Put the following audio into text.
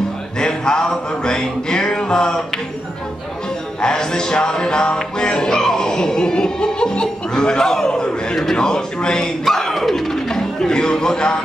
Then how the reindeer loved him as they shouted out with glee, Rudolph the red-nosed reindeer, you'll go down.